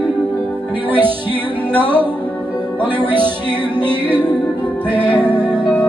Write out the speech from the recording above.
And you wish you know, only wish you knew there.